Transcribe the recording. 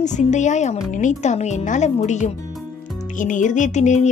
சிந்தையாய் அவன் நினைத்தானோ, என்னால முடியும், என் இருதயத்தின்.